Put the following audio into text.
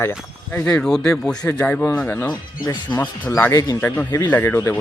এই যে রোদে বসে যাই বল না কেন, বেশ মস্ত লাগে কিন্তু, একদম হেভি লাগে রোদে।